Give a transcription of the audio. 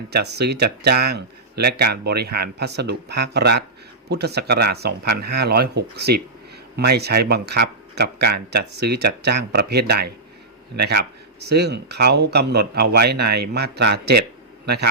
จัดซื้อจัดจ้าง และการบริหารพัสดุภาครัฐ พุทธศักราช 2560 ไม่ใช้บังคับกับการจัดซื้อจัดจ้างประเภทใด นะครับ ซึ่งเขากำหนดเอาไว้ในมาตรา 7 นะครั